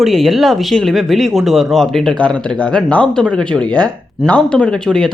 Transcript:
எல்லா விஷயங்களையுமே வெளியே கொண்டு வரணும் அப்படின்ற காரணத்திற்காக நாம் தமிழர் கட்சியுடைய.